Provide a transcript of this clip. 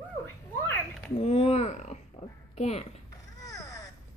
Warm. Wow, again.